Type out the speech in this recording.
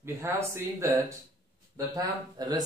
We have seen that the term